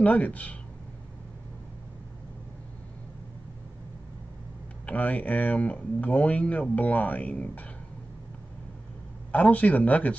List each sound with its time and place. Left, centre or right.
0.0 s speech: centre
4.8 s speech: centre
9.3 s speech: centre